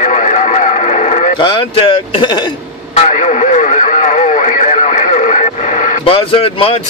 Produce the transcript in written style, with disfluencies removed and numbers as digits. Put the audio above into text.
Contact. Buzzard, Mud.